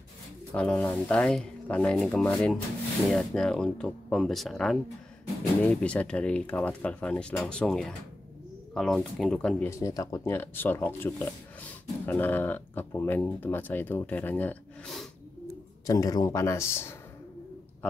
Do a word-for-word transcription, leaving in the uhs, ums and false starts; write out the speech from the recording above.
Kalau lantai, karena ini kemarin niatnya untuk pembesaran, ini bisa dari kawat galvanis langsung ya. Kalau untuk indukan biasanya takutnya sorhok juga, karena Kebumen tempat saya itu daerahnya cenderung panas.